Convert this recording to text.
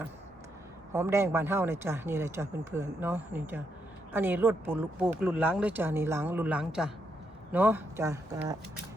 หอมแดงบ้านเฮาเนี่ยจ้ะนี่แหละจ้ะเพื่อนๆเนาะนี่จ้ะอันนี้รวดปลูกรุ่นหลังเด้อจ้ะนี่หลังรุ่นหลังจ้ะ เนาะจ้ะก็